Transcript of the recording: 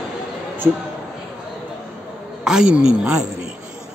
¡Ay, mi madre!